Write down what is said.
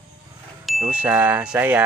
Rusa, saya.